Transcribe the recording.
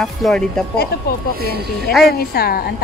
Florida po. Ito po, Fukien tea. Itong isa, ang